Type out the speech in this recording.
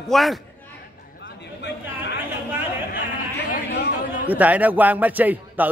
Quang. Có thể nó Quang Messi tự.